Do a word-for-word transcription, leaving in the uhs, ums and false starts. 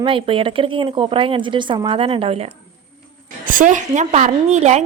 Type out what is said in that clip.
ഇപ്പോൾ ഇടയ്ക്കിടയ്ക്ക് ഇങ്ങനെ കോപ്രായം കാണിച്ചിട്ട് ഒരു സമാധാനം ഉണ്ടാവില്ല. ഷേ, ഞാൻ പറഞ്ഞില്ല.